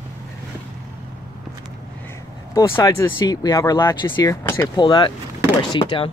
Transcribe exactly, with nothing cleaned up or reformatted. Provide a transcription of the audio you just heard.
Both sides of the seat, we have our latches here. Just gonna pull that, pull our seat down.